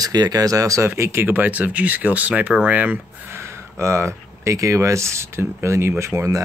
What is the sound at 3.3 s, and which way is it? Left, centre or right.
Speech, right.